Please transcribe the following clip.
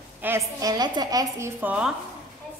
S. And letter S is for?